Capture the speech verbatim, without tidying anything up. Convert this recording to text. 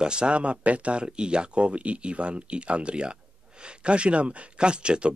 Sama Petar i Jakov i Ivan i Andrija. Kaži nam kad će to